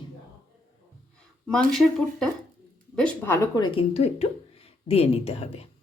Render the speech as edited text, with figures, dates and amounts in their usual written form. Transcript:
মাংসের পুরটা বেশ ভালো করে কিন্তু একটু দিয়ে নিতে হবে।